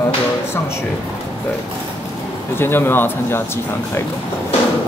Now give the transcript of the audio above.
就上学，对，有天就没办法参加集团开工。